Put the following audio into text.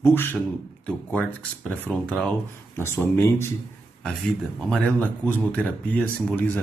Puxa no teu córtex pré-frontal, na sua mente, a vida. O amarelo na cosmoterapia simboliza